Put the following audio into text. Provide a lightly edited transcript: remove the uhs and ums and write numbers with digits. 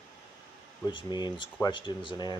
which means questions and